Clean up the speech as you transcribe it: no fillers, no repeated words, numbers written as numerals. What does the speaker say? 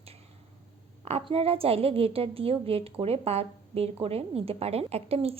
আপনারা চাইলে গ্রেটার দিয়েও গ্রেট করে পাল্প বের করে নিতে পারেন। একটা।